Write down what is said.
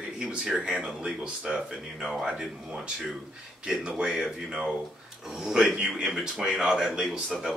He was here handling legal stuff, and, you know, I didn't want to get in the way of, you know, putting you in between all that legal stuff that